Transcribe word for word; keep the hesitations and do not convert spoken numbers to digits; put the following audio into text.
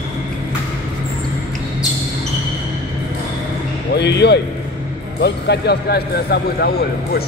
Ой-ой-ой! Только хотел сказать, что я собой доволен. Больше.